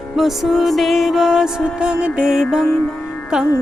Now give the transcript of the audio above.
Vasudev সুতং দেবং।